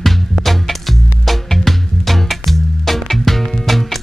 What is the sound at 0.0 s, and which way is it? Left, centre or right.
Music, centre.